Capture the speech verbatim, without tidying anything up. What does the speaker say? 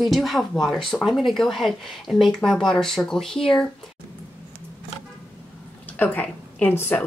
We do have water, so I'm gonna go ahead and make my water circle here. Okay, and so